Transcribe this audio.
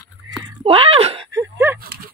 Wow.